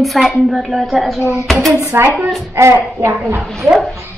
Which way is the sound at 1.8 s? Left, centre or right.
Right.